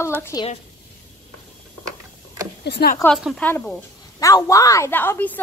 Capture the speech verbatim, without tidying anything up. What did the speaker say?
Look here. It's not cause compatible. Now why? That would be so.